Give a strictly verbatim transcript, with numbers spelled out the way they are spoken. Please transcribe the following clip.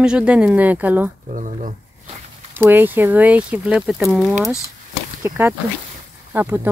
Νομίζω δεν είναι καλό. Τώρα να δω. Που έχει εδώ, έχει, βλέπετε, μούας και κάτω από το.